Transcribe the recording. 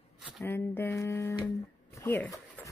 And then here.